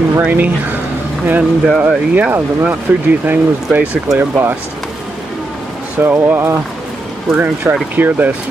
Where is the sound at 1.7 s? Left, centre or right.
Centre.